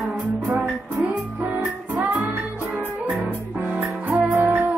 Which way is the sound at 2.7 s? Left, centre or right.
Right.